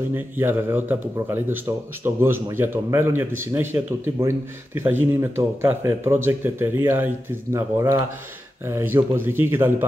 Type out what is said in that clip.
Είναι η αβεβαιότητα που προκαλείται στον κόσμο για το μέλλον, για τη συνέχεια, το τι θα γίνει με το κάθε project, εταιρεία, την αγορά, γεωπολιτική κτλ.